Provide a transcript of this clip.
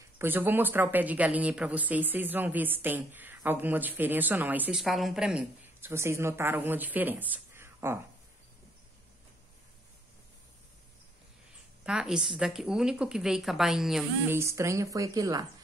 Pois eu vou mostrar o pé de galinha aí pra vocês, vocês vão ver se tem alguma diferença ou não. Aí vocês falam pra mim, se vocês notaram alguma diferença. Ó. Tá? Esses daqui, o único que veio com a bainha meio estranha foi aquele lá.